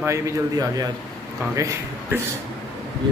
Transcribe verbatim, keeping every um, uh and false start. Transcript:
भाई भी जल्दी आ गया आज, कहाँ गए?